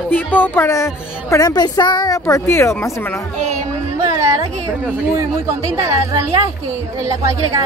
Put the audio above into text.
Tipo para empezar el partido, más o menos. Bueno, la verdad que muy, muy contenta. La realidad es que cualquiera.